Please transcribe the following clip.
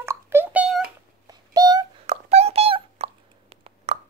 Bing, bing, bing, bing, bing.